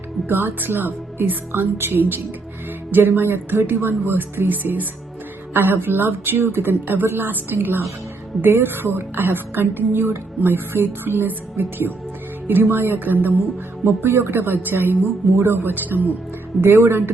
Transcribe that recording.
God's love is unchanging. Jeremiah 31 verse 3 says, "I have loved you with an everlasting love. Therefore I have continued my faithfulness with you." యిర్మీయా గ్రంథము 31వ అధ్యాయము 3వ వచనము. దేవుడు.